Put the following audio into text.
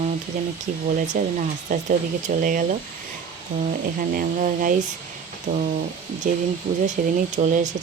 ননদকে যেন কী বলেছে, ওই জন্য হাসতে হাসতে ওদিকে চলে গেল। তো এখানে আমরা গাইস, তো যেদিন পুজো সেদিনই চলে এসেছি।